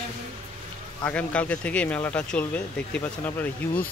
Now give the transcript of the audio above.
আগামীকালকে থেকে এই মেলাটা চলবে। দেখতে পাচ্ছেন আপনারা হিউজ।